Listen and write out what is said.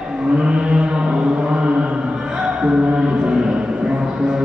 Lane 1 to lane 5.